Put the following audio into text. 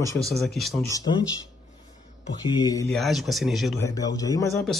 Pessoas aqui estão distantes, porque ele age com essa energia do rebelde aí, mas é uma pessoa